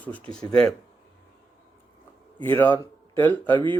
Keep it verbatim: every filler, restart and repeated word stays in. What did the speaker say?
ಸೃಷ್ಟಿಸಿದೆ. Iran tell Aviv.